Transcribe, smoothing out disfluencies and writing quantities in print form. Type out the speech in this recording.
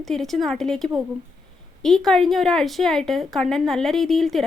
തിരിച്ച് നാട്ടിലേക്ക് പോകും. ഈ കഴിഞ്ഞ ഒരാഴ്ചയായിട്ട് കണ്ണൻ നല്ല രീതിയിൽ.